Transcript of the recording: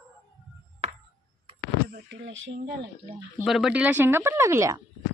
बरबटीला शेंगा लागल्या. बरबटीला शेंगा पण लागल्या.